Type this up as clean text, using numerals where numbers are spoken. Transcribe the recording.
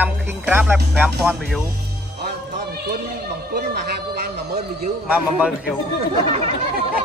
King Crab lại 5000 view. ថតបង្គន់បង្គន់មកហៅបាន10000 view. មក10000 view.